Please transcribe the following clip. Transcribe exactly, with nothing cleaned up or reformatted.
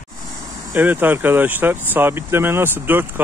Evet arkadaşlar, sabitleme nasıl? dört K.